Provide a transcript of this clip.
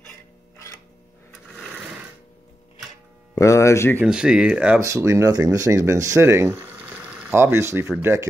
Well, as you can see, absolutely nothing. This thing's been sitting, obviously, for decades.